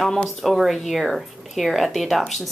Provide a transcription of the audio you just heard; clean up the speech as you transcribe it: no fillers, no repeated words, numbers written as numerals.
Almost over a year here at the adoption.